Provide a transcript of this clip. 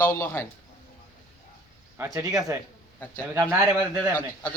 আল্লাহ খাইন। আচ্ছা ঠিক আছে। আচ্ছা। আমি কাম না রে বাদে দে দে আপনি। আচ্ছা।